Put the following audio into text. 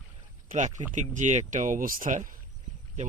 প্রাকৃতিক যে একটা অবস্থা। যেমন।